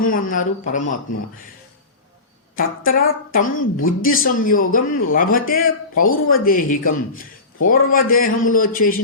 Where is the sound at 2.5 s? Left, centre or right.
Left.